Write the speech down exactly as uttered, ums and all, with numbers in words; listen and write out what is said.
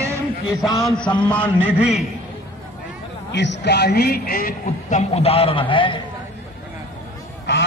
किसान सम्मान निधि इसका ही एक उत्तम उदाहरण है।